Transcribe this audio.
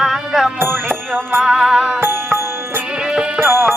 தாங்க முடியுமா? நீயும்.